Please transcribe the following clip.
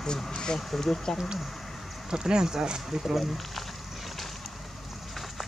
ទៅយកចាំ ផឹកនេះស្អាតដូចខ្លួន។